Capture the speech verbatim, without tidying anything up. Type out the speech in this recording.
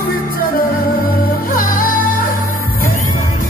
있잖아.